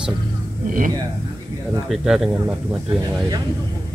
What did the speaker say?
Dan beda dengan madu-madu yang lain.